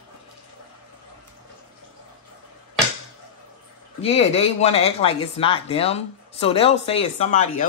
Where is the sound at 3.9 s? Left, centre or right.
Centre.